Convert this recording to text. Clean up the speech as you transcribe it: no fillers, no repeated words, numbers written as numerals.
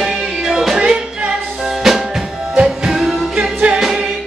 Be a witness that you can take.